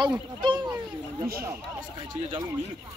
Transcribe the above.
Nossa, carretilha de alumínio.